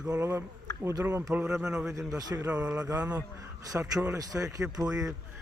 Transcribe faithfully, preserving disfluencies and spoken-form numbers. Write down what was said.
Golova. U drugom poluvremenu vidim da si igrao lagano, sačuvali ste ekipu i